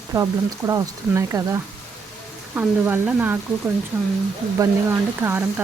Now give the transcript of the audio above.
Problems కూడా వస్తున్నాయి కదా. అందువల్ల నాకు కొంచెం ఇబ్బందిగా ఉండి కారం.